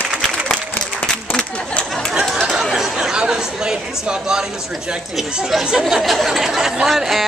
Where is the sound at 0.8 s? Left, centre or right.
Left.